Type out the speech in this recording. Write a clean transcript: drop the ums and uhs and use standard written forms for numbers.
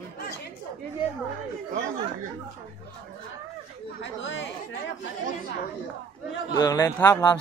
Đường lên tháp Lam.